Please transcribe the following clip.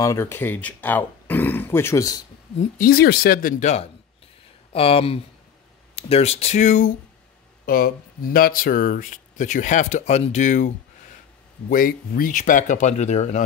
Monitor cage out, which was easier said than done. There's two nuts that you have to undo, wait, reach back up under there and